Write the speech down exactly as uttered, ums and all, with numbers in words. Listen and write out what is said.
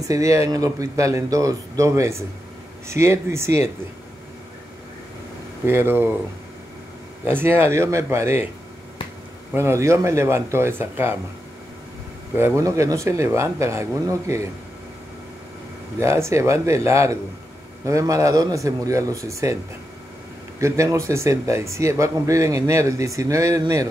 Días en el hospital en dos, dos veces, siete y siete. Pero gracias a Dios me paré. Bueno, Dios me levantó de esa cama. Pero algunos que no se levantan, algunos que ya se van de largo. No ve, Maradona se murió a los sesenta. Yo tengo sesenta y siete, va a cumplir en enero, el diecinueve de enero.